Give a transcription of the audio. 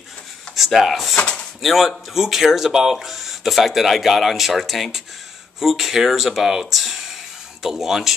Staff. You know what? Who cares about the fact that I got on Shark Tank? Who cares about the launch?